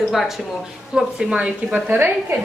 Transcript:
Бачимо, хлопці мають і батарейки.